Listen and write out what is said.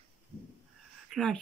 Klart.